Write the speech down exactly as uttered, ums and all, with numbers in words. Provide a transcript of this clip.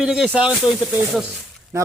Binigay sa akin twenty pesos.